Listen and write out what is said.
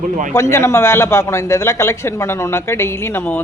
கொஞ்சம் நம்ம வேலை பார்க்கணும். இந்த இதெல்லாம் கலெக்ஷன் பண்ணணுன்னாக்கா டெய்லி நம்ம.